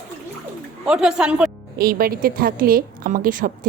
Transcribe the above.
ওঠো, স্নান। এই বাড়িতে থাকলে আমাকে সব।